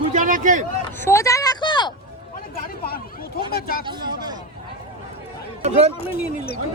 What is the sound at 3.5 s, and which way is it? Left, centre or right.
Speech, left.